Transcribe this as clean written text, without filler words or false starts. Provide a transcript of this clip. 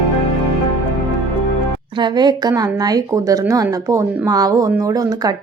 റവയൊക്കെ നന്നായി കുതിർന്ന് വന്നപ്പോൾ മാവ് ഒന്നുകൂടെ ഒന്ന്.